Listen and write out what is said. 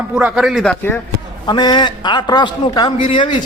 પૂરા કરી લીધા છે અને આ ટ્રસ્ટનું કામગીરી એવી છે.